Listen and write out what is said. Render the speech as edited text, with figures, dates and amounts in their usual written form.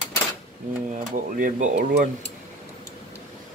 Bộ liền bộ luôn.